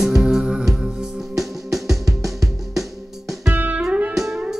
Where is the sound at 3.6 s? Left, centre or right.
Right.